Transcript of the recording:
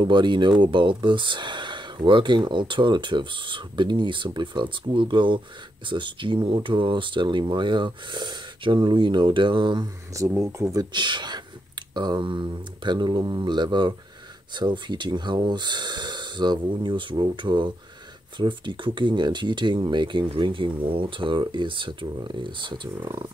Nobody know about this. Working alternatives: Bernini Simplified Schoolgirl, SSG Motor, Stanley Meyer, Jean-Louis Naudin, Zamilkovich, Pendulum, Lever, Self-Heating House, Savonius Rotor, Thrifty Cooking and Heating, Making Drinking Water, etc., etc.